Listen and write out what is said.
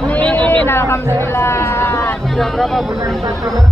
Amin, alhamdulillah.